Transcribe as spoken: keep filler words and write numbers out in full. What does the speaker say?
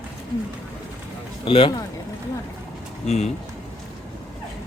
അല്ലയോ? ഉം.